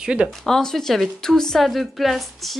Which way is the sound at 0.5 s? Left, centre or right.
Centre.